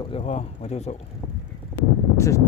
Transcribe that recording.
走的话，我就走。这。